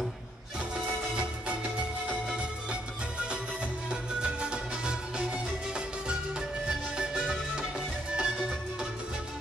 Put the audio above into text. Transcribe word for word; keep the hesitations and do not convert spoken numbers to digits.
(no speech)